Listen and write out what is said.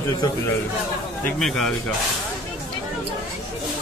Çok güzeldi. Ekmek harika.